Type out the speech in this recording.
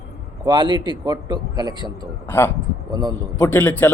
Quality ಕೊಟ್ಟು collection ತಗೋ. ಒಂದೊಂದು. ಪುಟ್ಟಿಲಿ. ಚಲೋ.